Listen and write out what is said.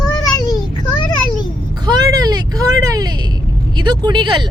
ಕೋರಳ್ಳಿ ಕೋರಳ್ಳಿ. ಇದು ಕುಣಿಗಲ್.